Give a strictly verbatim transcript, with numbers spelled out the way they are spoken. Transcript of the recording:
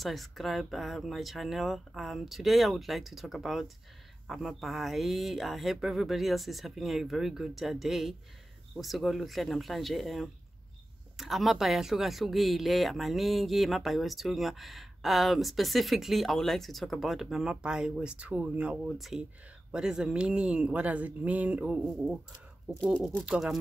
Subscribe uh, my channel. Um, today I would like to talk about amabhayi. I hope everybody else is having a very good uh, day. Usuku oluhle namhlanje. Um, amabhayi ahlukahlukile, amaningi amabhayi wesithunywa. Um, specifically, I would like to talk about amabhayi wesithunywa, ukuthi what is the meaning, what does it mean ukugcoka.